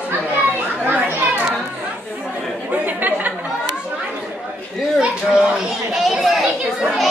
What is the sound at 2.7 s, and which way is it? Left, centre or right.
Chatter, right.